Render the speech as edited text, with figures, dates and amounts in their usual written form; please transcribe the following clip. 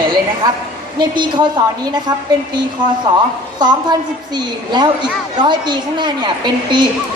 เลยนะครับ ในปีคศนี้นะครับ เป็นปีคศ 2014 แล้วอีก100 ปีข้างหน้าเนี่ยเป็นปี